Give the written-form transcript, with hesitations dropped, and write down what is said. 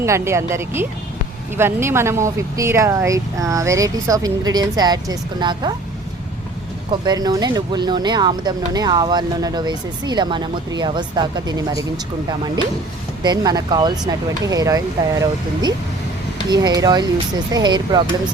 అండి అందరికీ. ఇవన్నీ మనము 50 varieties of ingredients add చేసుకున్నాక కొబ్బరి నూనె, నువ్వుల నూనె, ఆముదం నూనె, ఆవాల నూనెలో వేసేసి ఇలా మనము 3 అవర్స్ దాకా దీన్ని మరిగించుకుంటామండి. Then మనకు కావాల్సినటువంటి హెయిర్ ఆయిల్ తయారవుతుంది. ఈ hair oil use చేస్తే హెయిర్ ప్రాబ్లమ్స్.